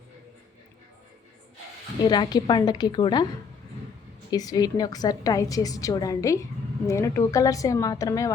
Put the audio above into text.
ఈ రాఖీ పండగకి కూడా ఈ స్వీట్ని ఒకసారి ట్రై చేసి చూడండి. నేను 2 కలర్స్ మాత్రమే.